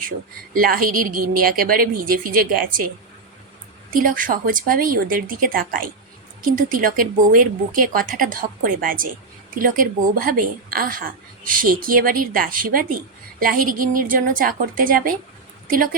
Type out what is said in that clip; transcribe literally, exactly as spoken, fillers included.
লাহিড়ীর গিন্নি একেবারে ভিজে ফিজে গেছে। তিলক সহজভাবেই ওদের দিকে তাকায়, কিন্তু তিলকের বউয়ের বুকে কথাটা ধক করে বাজে। তিলকের বউ ভাবে, আহা, সে কি এ বাড়ির দাসীবাদী, লাহিড়ী গিন্নির জন্য চা করতে যাবে? তিলকের।